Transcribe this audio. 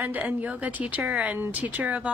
And yoga teacher and teacher of